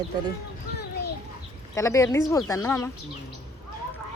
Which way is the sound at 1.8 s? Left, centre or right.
Centre.